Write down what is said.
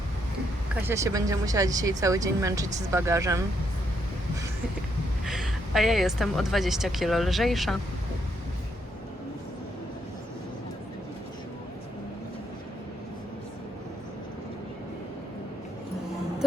Kasia się będzie musiała dzisiaj cały dzień męczyć z bagażem. A ja jestem o 20 kilo lżejsza. To